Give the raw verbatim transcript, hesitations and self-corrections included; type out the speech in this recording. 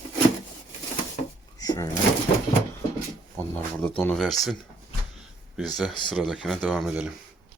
Şöyle. Onlar burada donu versin. Biz de sıradakine devam edelim.